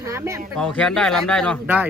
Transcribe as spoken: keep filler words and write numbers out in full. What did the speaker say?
เป่าแคนได้รำได้เนาะ ได้